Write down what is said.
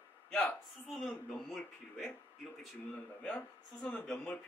야, 수소는 몇 몰 필요해? 이렇게 질문한다면 수소는 몇 몰